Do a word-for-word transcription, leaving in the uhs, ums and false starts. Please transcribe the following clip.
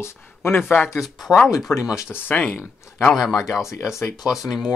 When in fact it's probably pretty much the same. Now, I don't have my Galaxy S eight Plus anymore.